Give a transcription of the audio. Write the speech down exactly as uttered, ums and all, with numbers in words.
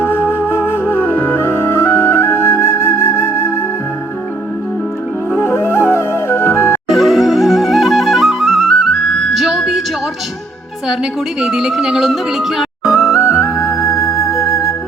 Joby George സാറിനെ കൂടി വേദിയിലേക്ക് ഞങ്ങളൊന്ന് വിളിക്കുകയാണ്.